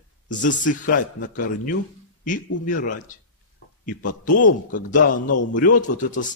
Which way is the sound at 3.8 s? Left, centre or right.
Left.